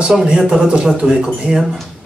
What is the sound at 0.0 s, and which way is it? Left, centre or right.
A man's voice, centre.